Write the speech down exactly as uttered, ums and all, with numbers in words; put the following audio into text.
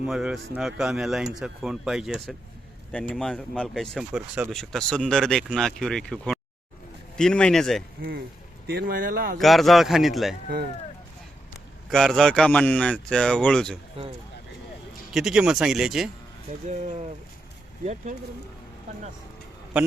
मरळस नळ काम्या लाईनचा खोंड पाहिजे असेल त्यांनी मा मालकाशी संपर्क साधू शकता. सुंदर देखना रेखीव खोंड, तीन महिन्याचा आहे. तीन महिन्याला अजून. कारजाळ खाणीतला आहे. हं, कारजाळ कामांच्या वळूचं. हं. किती किंमत सांगितली याची? त्याचं एक ठेव बरं. पन्नास.